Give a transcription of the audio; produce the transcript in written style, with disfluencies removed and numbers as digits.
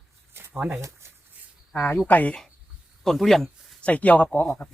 ถอนได้ครับอยู่ไก่ ต้นทุเรียนใส่เกลียวครับกอออกครับ